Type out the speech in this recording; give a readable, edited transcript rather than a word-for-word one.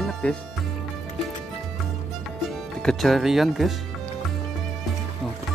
Guys. Tiga jarian guys. Oh.